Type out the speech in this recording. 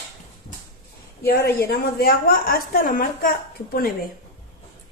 Y ahora llenamos de agua hasta la marca que pone B.